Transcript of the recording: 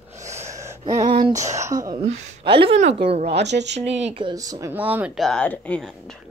And I live in a garage actually because my mom and dad and